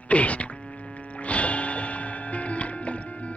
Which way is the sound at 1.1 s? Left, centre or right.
Left.